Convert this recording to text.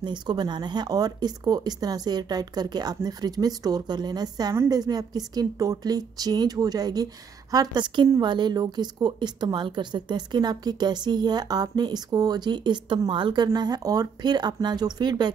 इसको बनाना है और इसको इस तरह से एयर टाइट करके आपने फ्रिज में स्टोर कर लेना है। 7 डेज़ में आपकी skin totally change हो जाएगी। हर स्किन वाले लोग इसको इस्तेमाल कर सकते हैं। स्किन आपकी कैसी है, आपने इसको जी इस्तेमाल करना है और फिर अपना जो फीडबैक।